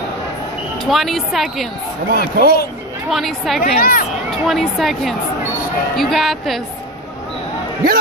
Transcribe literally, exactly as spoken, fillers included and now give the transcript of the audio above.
twenty seconds. Come on, Colt. twenty seconds. twenty seconds. You got this. Get